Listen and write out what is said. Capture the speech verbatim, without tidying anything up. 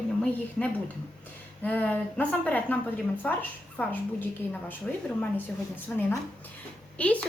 Ми їх не будемо. Е, насамперед нам потрібен фарш, фарш будь-який на ваш вибір. У мене сьогодні свинина. І